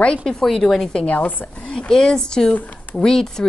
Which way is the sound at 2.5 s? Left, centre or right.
Left.